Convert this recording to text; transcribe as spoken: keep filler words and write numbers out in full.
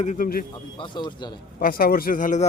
तुमची? आपली पाच सहा वर्ष झालं. पाच सहा वर्ष झाले.